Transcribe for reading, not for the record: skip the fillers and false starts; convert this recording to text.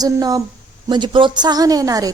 अजून म्हणजे प्रोत्साहन येणार आहे.